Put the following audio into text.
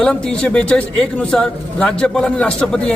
कलम 342(1) नुसार राज्यपाल आणि राष्ट्रपती.